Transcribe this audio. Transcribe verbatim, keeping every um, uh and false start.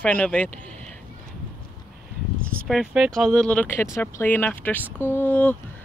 Front of it. This is perfect. All the little kids are playing after school.